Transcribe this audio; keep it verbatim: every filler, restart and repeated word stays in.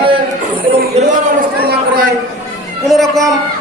কোনো খেলোয়াড় অবস্থান না করায় কোনো রকম।